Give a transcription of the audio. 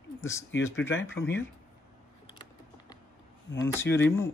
this USB drive from here. Once you remove,